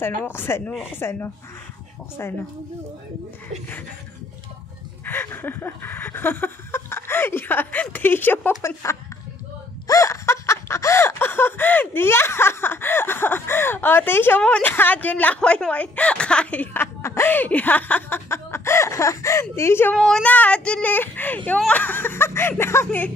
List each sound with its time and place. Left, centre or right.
0.3 s speech: left
5.0 s a sound: left
7.8 s a woman's voice: left
9.8 s snicker: left
14.6 s a woman's voice: left
16.7 s snicker: left
17.3 s a woman's voice: left
18.3 s a sound: left
19.5 s speech: left
20.0 s speech: centre
20.2 s a woman's voice: left
20.9 s a woman's voice: left
22.8 s a woman's voice: left